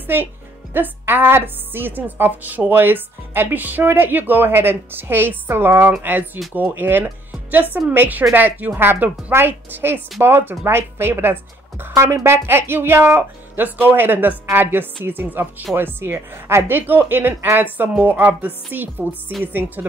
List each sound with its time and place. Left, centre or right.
0.0 s a woman's voice: right